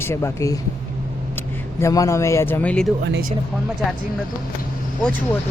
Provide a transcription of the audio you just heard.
છે. બાકી જમવાનું અમે અહીંયા જમી લીધું અને છે ને ફોનમાં ચાર્જિંગ હતું, ઓછું હતું.